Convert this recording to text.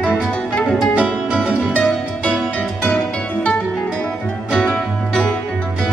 (no speech)